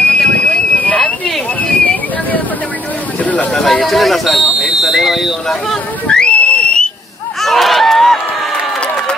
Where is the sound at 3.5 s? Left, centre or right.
Centre.